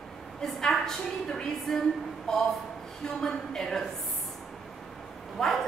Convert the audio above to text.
Is actually the reason of human errors. Why